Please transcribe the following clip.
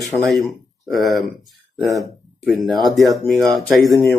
ഷണയും പിന്നെ ആധ്യാത്മിക ചൈതന്യവും.